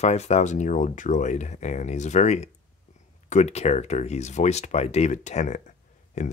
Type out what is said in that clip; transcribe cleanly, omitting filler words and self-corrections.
5,000-year-old droid, and he's a very good character. He's voiced by David Tennant in